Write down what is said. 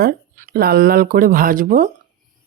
লাল লাল করে ভাজবো।